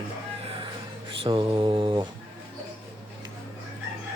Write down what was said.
So,